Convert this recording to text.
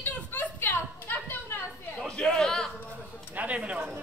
Kostka, tak to u nás je. Cože? Nade mnou.